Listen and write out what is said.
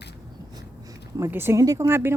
Magising. Hindi ko nga.